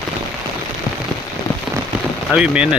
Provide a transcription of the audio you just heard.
આવી મહેનત.